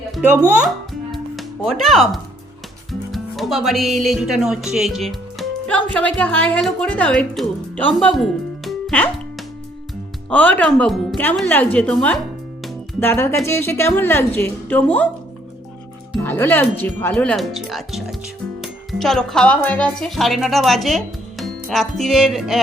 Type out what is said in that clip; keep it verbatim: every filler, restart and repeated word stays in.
টমু, ও Tom, ও বাবারে, লেজুটা নড়ছে এই যে। টম, সবাইকে হাই হ্যালো করে দাও একটু। টম বাবু, হ্যাঁ, ও টম বাবু, কেমন লাগছে তোমার দাদার কাছে এসে? কেমন লাগছে টমু? ভালো লাগছে, ভালো লাগছে। আচ্ছা আচ্ছা, চলো, খাওয়া হয়ে গেছে, সাড়ে নটা বাজে রাত্রিরের।